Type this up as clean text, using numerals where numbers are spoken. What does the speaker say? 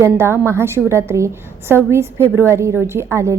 यंदा महाशिवरात्री 26 फेब्रुवारी रोजी आलेली.